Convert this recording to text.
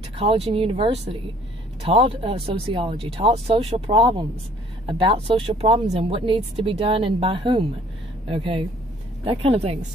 To college and university, taught sociology, taught social problems, about social problems and what needs to be done and by whom, okay, that kind of thing.